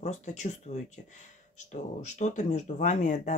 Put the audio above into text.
Просто чувствуете, что что-то между вами, да,